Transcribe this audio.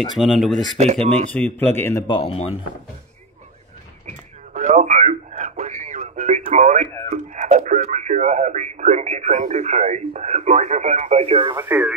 6100 with a speaker, make sure you plug it in the bottom one. Also, wishing you a very good morning and a premature happy 2023. Microphone back over to you.